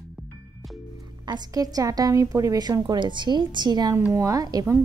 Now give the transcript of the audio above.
আজকের চাটা আমি পরিবেশন করেছি চিড়ার মোয়া এবং